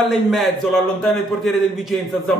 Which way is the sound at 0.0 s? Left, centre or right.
Centre.